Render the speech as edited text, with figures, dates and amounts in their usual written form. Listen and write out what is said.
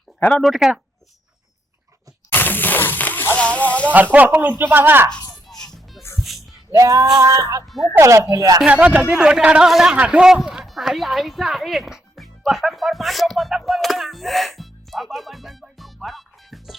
હેડો દોટ કાઢો. હરખો હરખો લૂંટજો પાછા. લે, આ શું કરે છે લે? હેડો જલ્દી દોટ કાઢો અલે હાડો. આઈ આઈ છે આઈ. પતંગ પર મારજો, પતંગ પર. બા, બા, બા, બા, બા, બા.